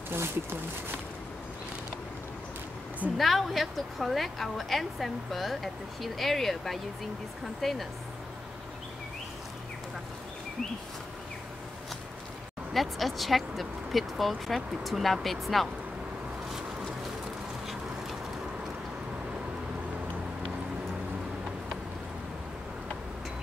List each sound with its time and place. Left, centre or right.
0.1 s speech: right
3.2 s a woman's voice: centre
12.7 s a woman's voice: centre